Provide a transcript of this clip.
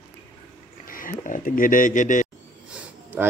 Gede gede. Nah,